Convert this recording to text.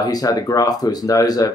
He's had a graft to his nose.